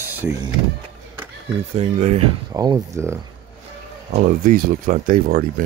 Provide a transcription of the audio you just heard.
See anything there? All of these look like they've already been.